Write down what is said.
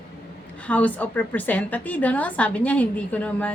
House of Representatives, ano? Sabi niya, hindi ko naman